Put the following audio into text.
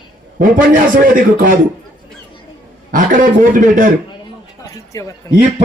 ఉపన్యాస వేదిక కాదు. అక్కడే బోర్డు పెట్టారు. ఈ.